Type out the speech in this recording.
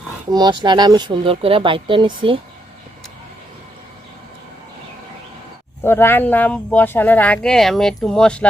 মশলাটা আমি সুন্দর করে বাইটটা নিছি। তো রান্না বসানোর আগে আমি একটু মশলা।